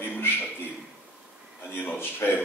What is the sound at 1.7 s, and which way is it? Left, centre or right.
Speech, left.